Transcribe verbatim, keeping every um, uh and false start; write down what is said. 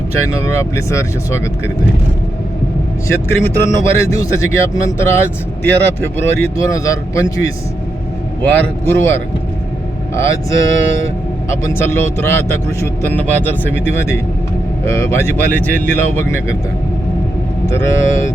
चॅनलवर आपले सहर्ष स्वागत करीत आहे. शेतकरी मित्रांनो, बऱ्याच दिवसाच्या गॅपनंतर आज तेरा फेब्रुवारी दोन हजार पंचवीस, वार गुरुवार. आज अ, आपण चाललो होतो राहता कृषी उत्पन्न बाजार समितीमध्ये अ, भाजीपाल्याचे लिलाव बघण्याकरता. तर अ,